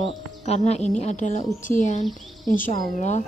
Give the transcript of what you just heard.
Karena ini adalah ujian. Insya Allah.